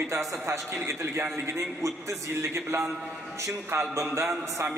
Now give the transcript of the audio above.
Qo'mitasi tashkil etilganligining 30 yilligi bilan chin qalbimdan.